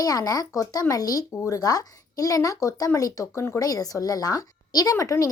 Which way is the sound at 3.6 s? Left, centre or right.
Left.